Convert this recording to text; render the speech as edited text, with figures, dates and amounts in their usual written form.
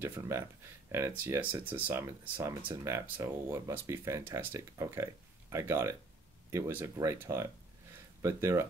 Different map. And it's, yes, it's a Simonsen map, so it must be fantastic. Okay, I got it. It was a great time. But there are